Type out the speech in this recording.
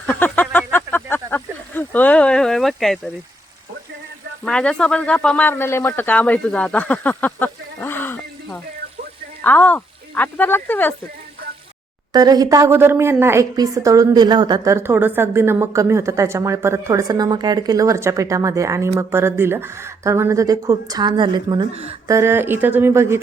होय होय होय, मग काहीतरी माझ्यासोबत गप्पा मारणं लय मोठं काम आहे तुझं आता. हा. आहो, आता तर लागते व्यवस्थित. तर इथं अगोदर मी ह्यांना एक पीस तळून दिला होता, तर थोडंसं अगदी नमक कमी होतं, त्याच्यामुळे परत थोडंसं नमक ॲड केलं वरच्या पिठामध्ये आणि मग परत दिलं. तर म्हणत होते खूप छान झालेत म्हणून. तर इथं तुम्ही बघितलं.